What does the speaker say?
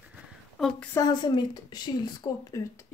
Och så här ser mitt kylskåp ut.